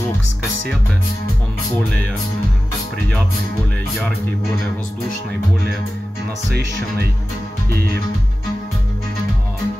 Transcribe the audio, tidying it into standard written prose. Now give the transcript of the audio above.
Звук с кассеты, он более приятный, более яркий, более воздушный, более насыщенный. И